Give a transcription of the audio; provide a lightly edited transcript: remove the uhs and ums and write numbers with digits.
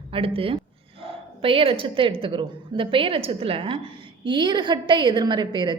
அடுத்து பெயரெச்சத்தை எடுத்துக்கிறோம். இந்த பெயரெச்சத்தில் ஈறுகட்ட எதிர்மறை பெயரெச்சம்.